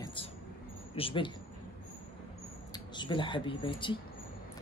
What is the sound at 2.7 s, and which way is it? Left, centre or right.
Speech, centre.